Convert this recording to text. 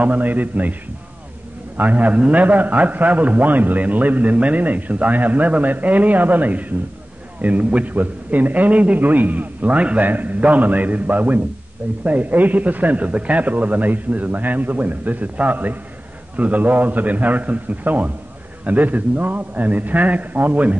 Dominated nation. I've traveled widely and lived in many nations. I have never met any other nation in which was in any degree like that dominated by women. They say 80% of the capital of the nation is in the hands of women. This is partly through the laws of inheritance and so on. And this is not an attack on women.